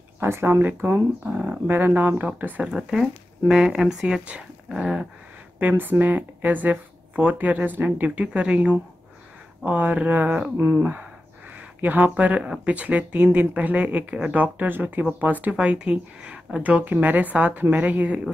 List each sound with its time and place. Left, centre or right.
0.2 s speech: right
1.2 s speech: centre
2.7 s speech: centre
5.6 s speech: right